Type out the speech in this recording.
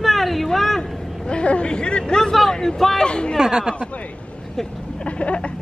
Matter you, huh? We hit it. We're voting Biden now.